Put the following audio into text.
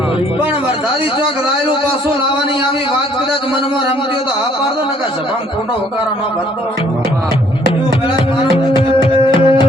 પણ વર્ધાદી ચોક રાયલું પાછું લાવવાની આવી વાત કદાચ મનમાં રમતી હોય તો હા પાડતો ને કે સભામાં ખોટો વકારો ન ભરતો. એવું વેળાએ મારો.